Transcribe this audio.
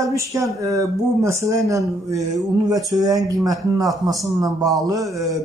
Gəlmişkən bu məsələ ilə unun və çörəyin qiymətinin artması ilə bağlı.